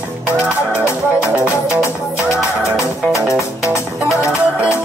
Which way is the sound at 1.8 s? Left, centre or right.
Left.